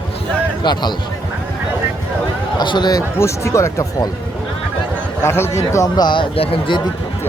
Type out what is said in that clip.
কাঁঠাল আসলে পুষ্টিকর একটা ফল। কাঁঠাল কিন্তু আমরা দেখেন যেদিক।